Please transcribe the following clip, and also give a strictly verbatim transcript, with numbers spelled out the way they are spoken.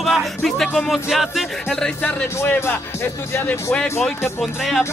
¿Viste cómo se hace? El rey se renueva. Estudia de juego y te pondré a